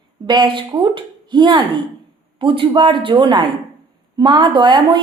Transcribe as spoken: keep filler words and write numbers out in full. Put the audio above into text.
ব্যাসকুট হিয়ালি, বুঝবার জো নাই। মা দয়াময়ী।